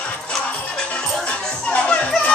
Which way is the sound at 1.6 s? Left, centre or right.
Left.